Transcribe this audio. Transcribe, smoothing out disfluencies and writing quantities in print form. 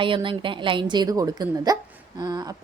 ഒന്ന് ഇങ്ങനെ ലൈൻ ചെയ്ത് കൊടുക്കുന്നത്.